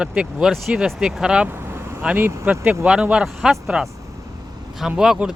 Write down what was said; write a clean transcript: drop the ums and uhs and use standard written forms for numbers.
प्रत्येक वर्षी रस्ते खराब आणि प्रत्येक वारंवार हाच त्रास. थांबवा कुठं.